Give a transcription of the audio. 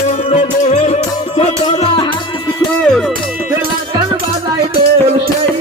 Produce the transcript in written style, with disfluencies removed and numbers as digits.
গন্ডগোল, কতটা হাদিস খোল, বেলা কান বাজায় দোল সেই।